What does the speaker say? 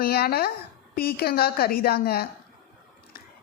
சுவையான பீக்கங்காய் கறி தாங்க.